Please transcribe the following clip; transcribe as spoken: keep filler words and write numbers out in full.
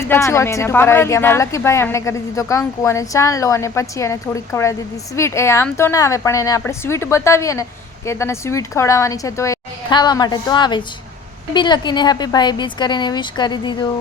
પછી hot seat ઉપર આવી ગયા મારા લકીભાઈ, એમણે કરી દીધો કંકુ અને ચાંદલો અને પછી એને થોડીક ખવડાવી દીધી સ્વીટ. એ આમ તો ના આવે, પણ એને આપણે સ્વીટ બતાવીએ ને કે તને સ્વીટ ખવડાવવાની છે, તો એ ખાવા માટે તો આવે જ. બી લકીને હેપી ભાઈ બીજ કરીને વિશ કરી દીધું.